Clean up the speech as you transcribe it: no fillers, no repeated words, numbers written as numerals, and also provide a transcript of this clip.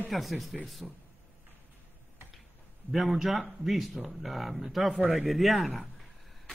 A se stesso. Abbiamo già visto la metafora hegeliana.